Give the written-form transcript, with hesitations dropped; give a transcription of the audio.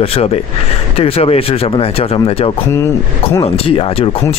设备。这个设备是什么呢？叫什么呢？叫空冷器啊，就是空气。